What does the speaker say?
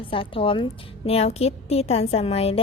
สะท้อนแนวคิดที่ทันสมัย